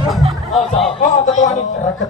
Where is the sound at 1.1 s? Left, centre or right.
Left.